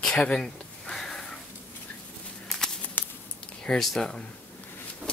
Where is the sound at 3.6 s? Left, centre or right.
Centre.